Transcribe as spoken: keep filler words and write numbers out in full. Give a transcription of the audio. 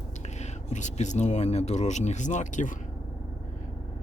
Розпізнавання дорожніх знаків.